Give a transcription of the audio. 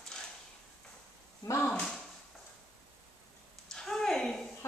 Mom. Hi.